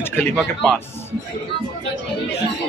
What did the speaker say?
खलीफा के पास।